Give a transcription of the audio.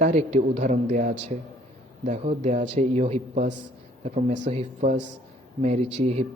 তার একটি উদাহরণ দেয়া আছে। দেখো, দেয়া আছে ইওহিপ্পাস, তারপর মেসোহিপ্পাস, মেরিচি।